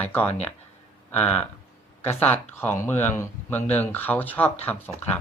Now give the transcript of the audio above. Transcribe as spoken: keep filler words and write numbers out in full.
ก่อนเนี่ย กษัตริย์ของเมืองเมืองหนึ่งเขาชอบทำสงคราม